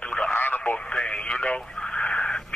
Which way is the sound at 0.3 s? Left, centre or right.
Left.